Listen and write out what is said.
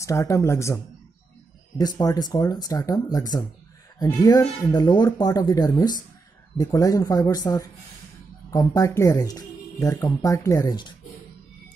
Stratum laxum. This part is called stratum laxum. And here in the lower part of the dermis, the collagen fibers are compactly arranged. They are compactly arranged.